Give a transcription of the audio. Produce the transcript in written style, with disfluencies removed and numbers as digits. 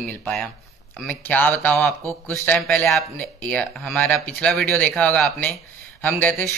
मिल पाया। अब मैं क्या बताऊं आपको, कुछ टाइम पहले आपने हमारा पिछला वीडियो देखा होगा आपने, हम गए थे।